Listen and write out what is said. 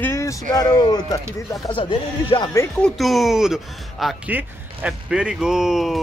Isso, garota. Aqui dentro da casa dele ele já vem com tudo. Aqui é perigoso.